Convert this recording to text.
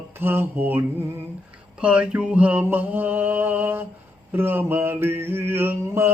พหล พยุหมา รามาเลืองม